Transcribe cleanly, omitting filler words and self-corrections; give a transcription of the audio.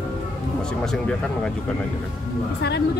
Masing-masing dia kan mengajukan aja kan. Saran mungkin.